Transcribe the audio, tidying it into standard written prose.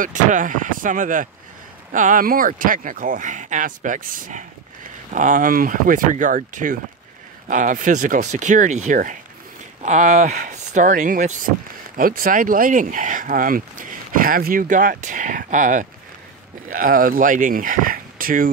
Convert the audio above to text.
Some of the more technical aspects with regard to physical security here. Starting with outside lighting. Have you got lighting to